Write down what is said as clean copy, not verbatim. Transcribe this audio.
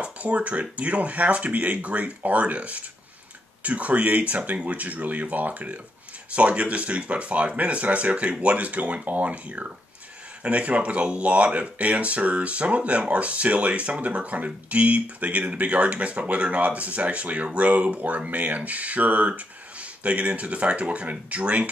Portrait, you don't have to be a great artist to create something which is really evocative. So I give the students about 5 minutes and I say, okay, what is going on here? And they come up with a lot of answers. Some of them are silly. Some of them are kind of deep. They get into big arguments about whether or not this is actually a robe or a man's shirt. They get into the fact of what kind of drink